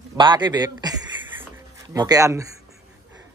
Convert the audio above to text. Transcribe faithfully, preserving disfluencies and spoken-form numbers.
Ba cái Việt, một cái Anh.